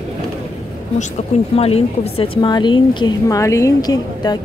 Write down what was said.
Может, какую-нибудь малинку взять? Малинки, малинки. Так.